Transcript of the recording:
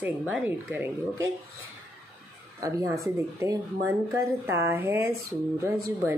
एक बार रीड करेंगे। ओके, अब यहाँ से देखते हैं। मन करता है सूरज बन।